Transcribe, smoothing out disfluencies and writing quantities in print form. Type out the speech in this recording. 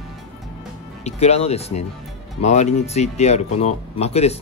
イクラのですね、周りについてあるこの膜です。